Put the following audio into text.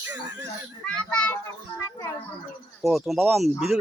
ও, তোমার বাবা।